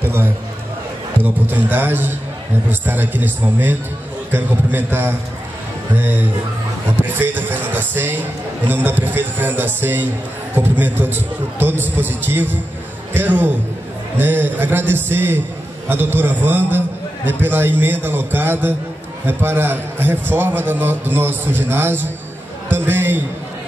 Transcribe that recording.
Pela oportunidade, né, por estar aqui nesse momento. Quero cumprimentar a prefeita Fernanda Sem. Em nome da prefeita Fernanda Sem, cumprimento todo o dispositivo. Quero, né, agradecer a doutora Wanda, né, pela emenda alocada, né, para a reforma do nosso ginásio. Também